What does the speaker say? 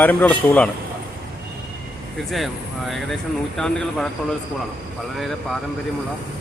പാരമ്പര്യമുള്ള സ്കൂളാണ്. തീർച്ചയായും ഏകദേശം നൂറ്റാണ്ടുകൾ പഴക്കമുള്ള ഒരു സ്കൂളാണ്. വളരെയേറെ പാരമ്പര്യമുള്ള.